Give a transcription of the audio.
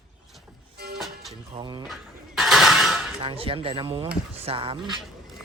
เป็นของ สร้างเชียนไดนาโม3